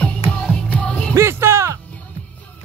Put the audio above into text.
미스터.